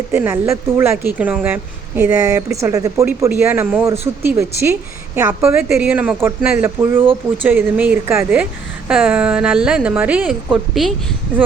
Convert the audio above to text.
நல்லா தூளாக்கிக்கணுங்க. இதை எப்படி சொல்கிறது, பொடி பொடியாக நம்ம ஒரு சுற்றி வச்சு அப்போவே தெரியும் நம்ம கொட்டின இதில் புழுவோ பூச்சோ எதுவுமே இருக்காது. நல்லா இந்த மாதிரி கொட்டி.